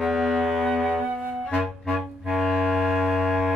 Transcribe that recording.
(no speech)